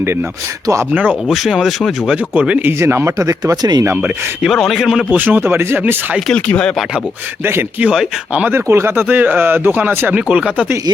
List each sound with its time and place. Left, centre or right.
1.3 s speech: centre
2.3 s speech: right
2.6 s speech: right
3.2 s speech: right
4.4 s speech: centre
5.1 s speech: right
6.3 s speech: centre
8.6 s speech: right
9.0 s speech: right
10.1 s speech: right